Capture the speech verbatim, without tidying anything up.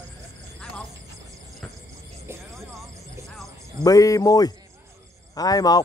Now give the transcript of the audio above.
Bi mui hai một.